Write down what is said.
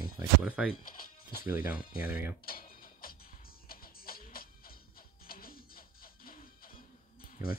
Like, what if I just really don't? Yeah, there we go. Yeah, what if